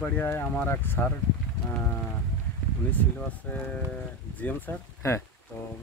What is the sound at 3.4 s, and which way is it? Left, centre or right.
Speech, centre.